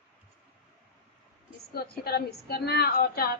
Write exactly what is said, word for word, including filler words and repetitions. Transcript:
इसको अच्छी तरह मिक्स करना है और चार।